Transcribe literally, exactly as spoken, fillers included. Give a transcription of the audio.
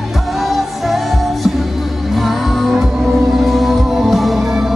Closer to my own.